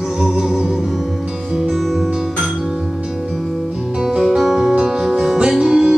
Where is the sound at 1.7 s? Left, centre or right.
Centre.